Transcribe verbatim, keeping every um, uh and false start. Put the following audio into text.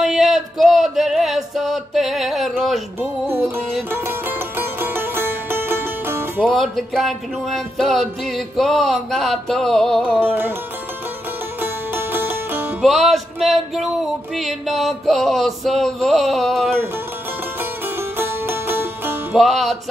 Jetë kodre sot e Rroshbullit. Fort kanë knue këto dy kongator, bashkë me grupin në Kosovor. Baca.